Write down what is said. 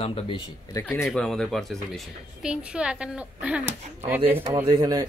দামটা বেশি, এটা কেনাই পর আমাদের পারচেজে বেশি। 351। আমাদের এখানে।